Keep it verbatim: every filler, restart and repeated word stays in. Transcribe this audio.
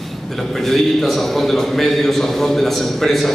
De los periodistas, al rol de los medios, al rol de las empresas.